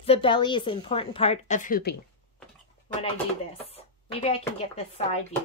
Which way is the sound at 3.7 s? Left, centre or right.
Centre.